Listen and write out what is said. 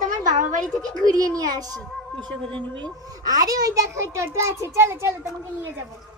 তোমার বাবা বাড়ি থেকে ঘুরিয়ে নিয়ে আসি। কিসে করে নিবি? আরে ওই দেখো টোটো আছে, চলো চলো তোমাকে নিয়ে যাবো।